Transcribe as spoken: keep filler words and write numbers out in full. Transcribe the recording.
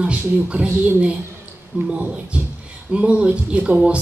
Нашої України молодь. Молодь, яка.